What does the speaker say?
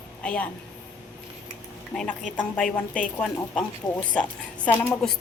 Ayan. May nakitang buy one take one o pang pusa. Sana magustuhan.